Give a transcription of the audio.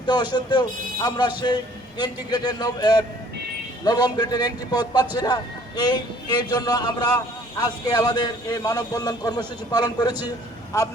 দেওয়া সত্ত্বেও আমরা সেই এন্টি গ্রেডের নবম গ্রেডের এন্ট্রি পদ পাচ্ছি না। এর জন্য আমরা আজকে আমাদের এই মানববন্ধন কর্মসূচি পালন করেছি।